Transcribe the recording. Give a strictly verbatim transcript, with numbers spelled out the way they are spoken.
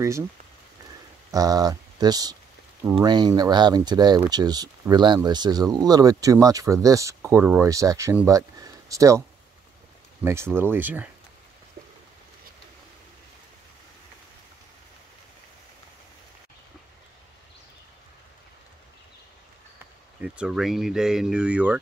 Reason. Uh, this rain that we're having today, which is relentless, is a little bit too much for this corduroy section, but still makes it a little easier. It's a rainy day in New York.